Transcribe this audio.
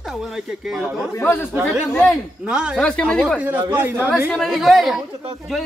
Bueno, hay que Vos escuché también. No, ¿sabes qué me dijo? ¿Sabes qué me dijo ella? Yo